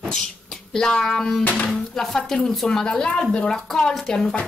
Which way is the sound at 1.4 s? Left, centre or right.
Left.